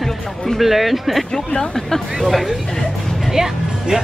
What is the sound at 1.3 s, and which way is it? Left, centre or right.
Speech, centre.